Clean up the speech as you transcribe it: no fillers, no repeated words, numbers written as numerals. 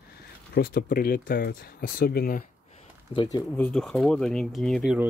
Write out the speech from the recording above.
Просто прилетают. Особенно вот эти воздуховоды, они генерируют.